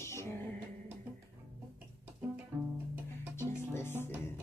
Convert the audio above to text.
Just listen.